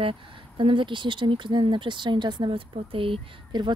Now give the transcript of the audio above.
Tam nawet jakieś jeszcze mikrozmiany na przestrzeni czasu, nawet po tej pierwotnej.